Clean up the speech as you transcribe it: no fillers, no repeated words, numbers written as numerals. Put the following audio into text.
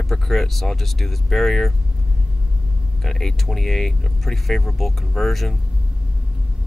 Hypercrit, so I'll just do this barrier. Got an 828, a pretty favorable conversion.